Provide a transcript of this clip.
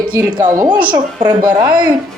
Кілька ложок прибирають.